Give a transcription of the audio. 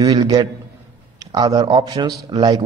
You will get other options like